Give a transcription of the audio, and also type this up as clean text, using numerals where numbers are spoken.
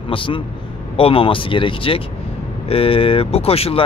Olmaması gerekecek. Bu koşullar.